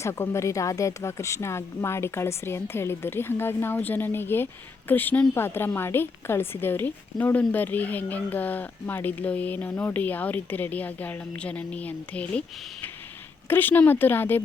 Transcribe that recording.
ಹಾಕೊಂಬರ್ರಿ, ರಾಧೆ ಅಥವಾ ಕೃಷ್ಣ ಮಾಡಿ ಕಳಿಸ್ರಿ ಅಂತ ಹೇಳಿದ್ರು ರೀ. ಹಾಗಾಗಿ ನಾವು ಜನನಿಗೆ ಕೃಷ್ಣನ ಪಾತ್ರ ಮಾಡಿ ಕಳಿಸಿದೇವ್ರಿ. ನೋಡುನ್ ಬರ್ರಿ ಹೆಂಗೆ ಮಾಡಿದ್ಲು ಏನೋ, ನೋಡ್ರಿ ಯಾವ ರೀತಿ ರೆಡಿ ಆಗ್ಯಾಳ ನಮ್ಮ ಜನನಿ ಅಂಥೇಳಿ. ಕೃಷ್ಣ ಮತ್ತು ರಾಧೆ.